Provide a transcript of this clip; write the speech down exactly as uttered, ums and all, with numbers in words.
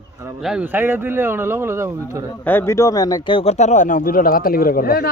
যাইব সাইডে দিলে ওনা লগে লগে যাবো ভিতরে। এই ভিডিও ম্যান কেউ করতে পারো না, ভিডিওটা বাতালি করে করবা।